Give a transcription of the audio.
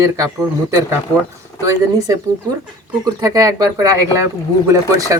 কাপড়, মুতের কাপড়। তো এই যে নিচে পুকুর, পুকুর থেকে একবার করে এগুলা গুগুলা পরিষ্কার।